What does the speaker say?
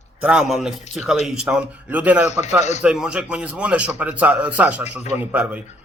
Травма в них психологічна. Он, людина, цей мужик мені дзвонить, що перед Саша, що дзвонить перший.